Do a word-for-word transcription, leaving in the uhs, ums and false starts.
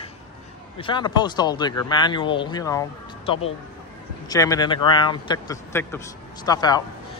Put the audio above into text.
We found a post hole digger, manual, you know, double jam it in the ground, take the, take the stuff out.